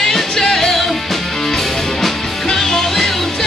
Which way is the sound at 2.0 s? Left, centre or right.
Centre.